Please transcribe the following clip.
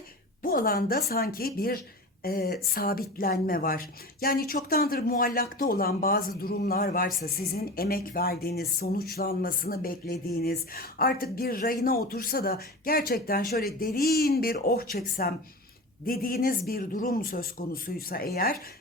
Bu alanda sanki bir sabitlenme var. Yani çoktandır muallakta olan bazı durumlar varsa, sizin emek verdiğiniz, sonuçlanmasını beklediğiniz, artık bir rayına otursa da gerçekten şöyle derin bir oh çeksem dediğiniz bir durum söz konusuysa eğer.